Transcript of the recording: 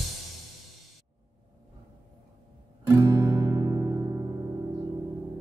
(no speech)